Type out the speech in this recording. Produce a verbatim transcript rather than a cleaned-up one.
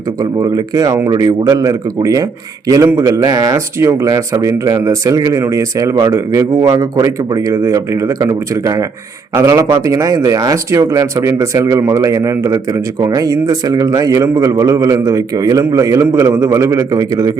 கொள்பவர்களுக்கு அவங்களுடைய உடலில் இருக்கக்கூடிய எலும்புகளில் ஆஸ்டியோகிளாஸ்ட் அப்படின்ற அந்த செல்களினுடைய செயல்பாடு வெகுவாக குறைக்கப்படுகிறது அப்படின்றத கண்டுபிடிச்சிருக்காங்க. அதனால் பார்த்தீங்கன்னா இந்த ஆஸ்டியோகிளாஸ்ட் அப்படின்ற செல்கள் முதல்ல என்னன்றதை தெரிஞ்சுக்கோங்க. இந்த செல்கள் தான் எலும்புகள் வலுவிழந்து வைக்கும், எலும்புல எலும்புகளை வந்து வலுவிழக்க வைக்கிறதுக்கு.